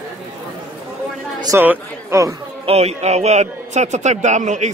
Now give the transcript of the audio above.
So, well, type Domino.